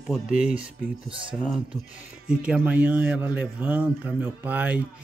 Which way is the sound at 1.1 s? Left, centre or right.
Right.